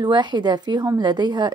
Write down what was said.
واحدة فيهم لديها.